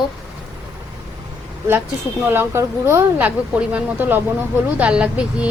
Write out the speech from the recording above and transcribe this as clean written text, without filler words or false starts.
লাগছে শুকনো লঙ্কার গুঁড়ো, লাগবে পরিমাণ মতো লবণ ও হলুদ, আর লাগবে হিং।